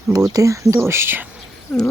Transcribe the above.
Бути дощ. Ну,